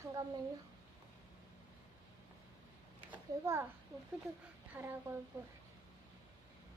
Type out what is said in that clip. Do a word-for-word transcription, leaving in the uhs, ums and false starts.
잠깐만요. 얘가 여기도 달아고.